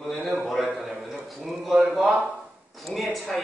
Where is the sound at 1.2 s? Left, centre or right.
Centre.